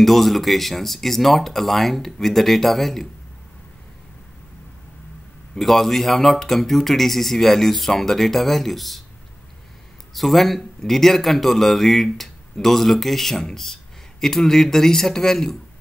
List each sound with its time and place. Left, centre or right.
0.0 s a man's voice: centre
5.5 s a man's voice: centre
10.1 s a man's voice: centre